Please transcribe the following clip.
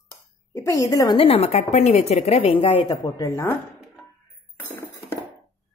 இப்போ இதில் வந்து நம்ம கட் பண்ணி வச்சிருக்கிற வெங்காயத்தை போட்டுடலாம்.